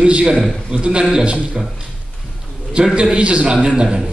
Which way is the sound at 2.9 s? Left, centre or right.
Right.